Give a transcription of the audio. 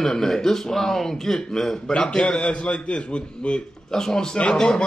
Him that. This is what I don't get, man. But I think act like this with that's what I'm saying.